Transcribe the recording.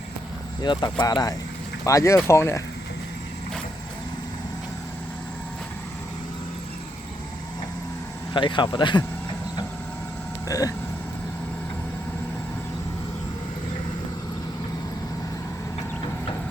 นี่เราตักปลาได้ ปลาเยอะคลองเนี่ย ใครขับอะนะ